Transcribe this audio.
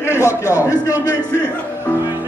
Fuck y'all. It's gonna make sense.